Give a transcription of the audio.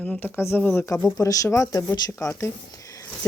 Ну, така завелика, або перешивати, або чекати. Це